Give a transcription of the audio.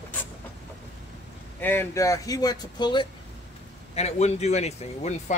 And he went to pull it, and it wouldn't do anything. It wouldn't fire.